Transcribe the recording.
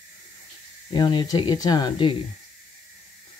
You don't need to take your time, do you?